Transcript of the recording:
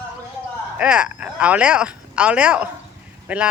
เออ เอาแล้ว เอาแล้ว เวลา